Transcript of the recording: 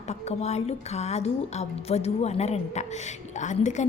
పక్క వాళ్ళు కాదు, అవ్వదు అనరంట. అందుకని.